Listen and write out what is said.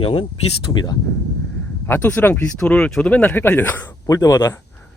명은 비스토입니다. 아토스랑 비스토를 저도 맨날 헷갈려요. 볼 때마다.